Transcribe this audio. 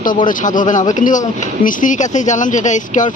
বড় ছাদ হবে না হবে, কিন্তু মিস্ত্রির কাছেই জানলাম যে এটা স্কোয়ার।